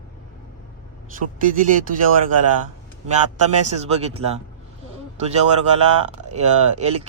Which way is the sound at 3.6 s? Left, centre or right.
Centre.